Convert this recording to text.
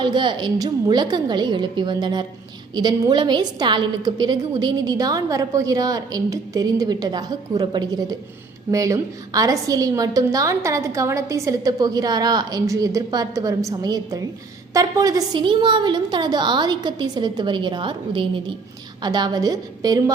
வாழ்க என்று முழக்கங்களை எழுப்பி வந்தனர். இதன் மூலமே ஸ்டாலினுக்கு பிறகு உதயநிதி தான் வரப்போகிறார் என்று தெரிந்துவிட்டதாக கூறப்படுகிறது. மேலும் அரசியலில் மட்டும்தான் தனது கவனத்தை செலுத்தப் போகிறாரா என்று எதிர்பார்த்து வரும் சமயத்தில் தற்பொழுது சினிமாவிலும் தனது ஆதிக்கத்தை செலுத்தி வருகிறார் உதயநிதி. அதாவது.